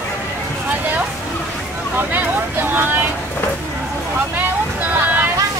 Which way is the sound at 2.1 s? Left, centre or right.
Right.